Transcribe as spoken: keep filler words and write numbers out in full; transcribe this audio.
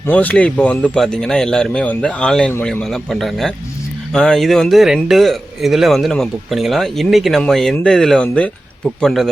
Mostly இப்போ வந்து பார்த்திங்கன்னா எல்லாருமே வந்து ஆன்லைன் மூலியமாக தான் பண்ணுறாங்க. இது வந்து ரெண்டு இதில் வந்து நம்ம புக் பண்ணிக்கலாம். இன்றைக்கி நம்ம எந்த இதில் வந்து புக் பண்ணுறது?